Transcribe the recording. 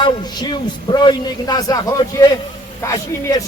Sił Zbrojnych na Zachodzie Kazimierz.